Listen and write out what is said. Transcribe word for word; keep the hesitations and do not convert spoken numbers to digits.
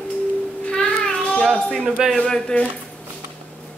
Hi. Y'all see Nevaeh right there?